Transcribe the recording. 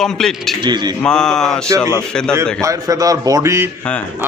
Complete. জি জি। মাশাআল্লাহ, feather দেখেন, পায়ের ফেদার, বডি, হ্যাঁ।